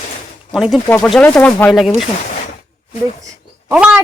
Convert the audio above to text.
অনেকদিন পর পর জ্বালাই তোমার ভয় লাগে ভীষণ। দেখছি। ও মা।